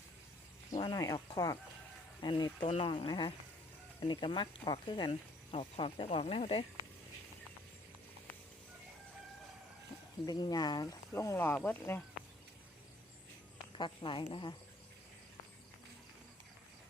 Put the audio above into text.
งัวหน่อยออกคอก อันนี้ตัวน้องนะคะ อันนี้ก็มักออกคือกัน ออกคอกจะออกแนวได้ ดึงหญ้าลงหล่อเบิดเลย คักหลายนะคะ